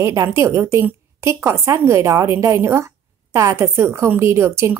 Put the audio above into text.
Đám tiểu yêu tinh thích cọ sát người đó đến đây nữa. Ta thật sự không đi được trên.